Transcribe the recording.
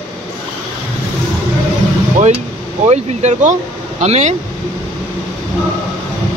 Oil filter को हमें।